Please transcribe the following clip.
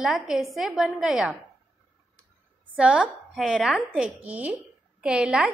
कैसे बन गया। सब हैरान थे कि केला।